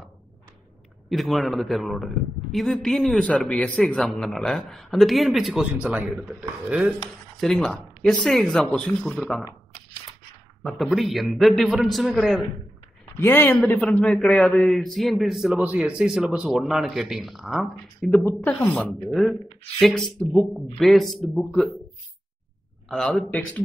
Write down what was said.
இதுக்கு முன்னாடி நடந்த தேர்வுகளோட இது. டிஎன்யூஎஸ்ஆர்பி எஸ்ஐ எக்ஸாம்ங்கிறனால அந்த டிஎன்பிஎஸ்சி கொஸ்டின்ஸ் எல்லாம் எடுத்துட்டு, சரிங்களா, SI exam questions கொடுத்துருக்காங்க. மற்றபடி எந்த டிஃபரன்ஸுமே கிடையாது. ஏன் எந்த டிஃபரன்ஸுமே கிடையாது? TNPSC syllabus SI syllabus ஒன்னான்னு கேட்டிங்கன்னா, இந்த புத்தகம் வந்து text book based book, அதாவது டெக்ஸ்ட்.